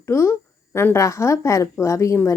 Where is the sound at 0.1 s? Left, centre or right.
Left.